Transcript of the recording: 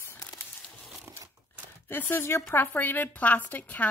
This is your perforated plastic